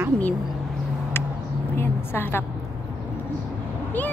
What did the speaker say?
Amin. Ayan, sa harap.